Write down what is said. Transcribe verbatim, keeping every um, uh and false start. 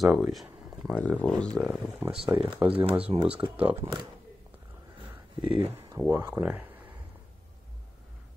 Usar hoje. Mas eu vou usar, vou começar aí a fazer umas músicas top, mano. E o arco, né?